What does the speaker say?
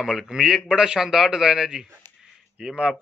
ये एक बड़ा शानदार डिज़ाइन है जी, ये मैं आपको।